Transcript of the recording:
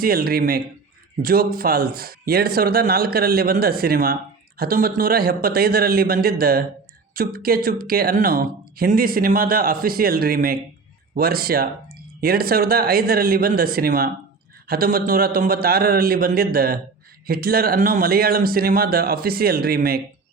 Remake. Jog falls 2004ರಲ್ಲಿ ಬಂದ cinema. 1975ರಲ್ಲಿ ಬಂದಿದ್ದ ಚುಪ್ಕೆ ಚುಪ್ಕೆ ಅನ್ನೋ ಹಿಂದಿ ಸಿನಿಮಾದ ಅಫಿಷಿಯಲ್ ರೀಮೇಕ್. ವರ್ಷ 2005ರಲ್ಲಿ ಬಂದ ಸಿನಿಮಾ. 1996ರಲ್ಲಿ ಬಂದಿದ್ದ ಹಿಟ್ಲರ್ ಅನ್ನೋ ಮಲಯಾಳಂ ಸಿನಿಮಾದ ಅಫಿಷಿಯಲ್ ರೀಮೇಕ್.